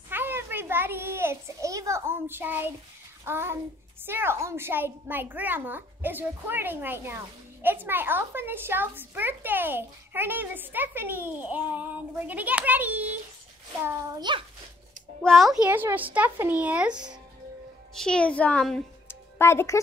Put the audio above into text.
Hi everybody, it's Ava Olmscheid. Sarah Olmscheid, my grandma, is recording right now. It's my Elf on the Shelf's birthday. Her name is Stephanie, and we're gonna get ready. So, yeah. Well, here's where Stephanie is. She is by the